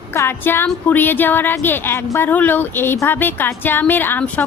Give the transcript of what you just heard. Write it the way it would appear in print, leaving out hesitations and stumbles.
কাঁচা আম ফুরিয়ে যাওয়ার আগে একবার হলেও এইভাবে কাঁচা আমের আম।